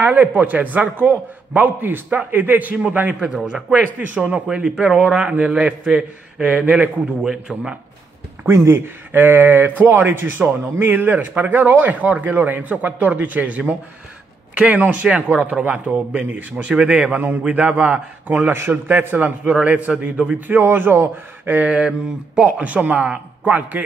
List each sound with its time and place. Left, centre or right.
0.0 s speech: right
3.2 s a man's voice: centre
3.8 s speech: right
4.2 s speech: right
8.5 s speech: right
14.8 s speech: right
16.7 s a man's voice: centre
20.3 s speech: right
21.5 s speech: right
21.7 s speech: right